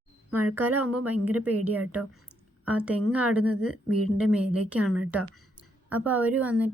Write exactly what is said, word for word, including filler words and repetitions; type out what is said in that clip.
മഴക്കാലം ആകുമ്പോൾ ഭയങ്കര പേടിയാണ് കേട്ടോ. ആ തെങ്ങാടുന്നത് വീടിന്റെ മേലേക്കാണ് കേട്ടോ. അപ്പോൾ അവർ വന്നിട്ട്.